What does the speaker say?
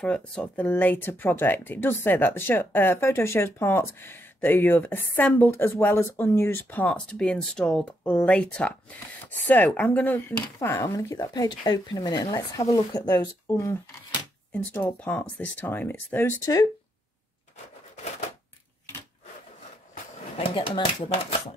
For sort of the later project. It does say that the photo shows parts that you have assembled as well as unused parts to be installed later. So I'm going to keep that page open a minute and let's have a look at those uninstalled parts this time. It's those two. If I can get them out of the box,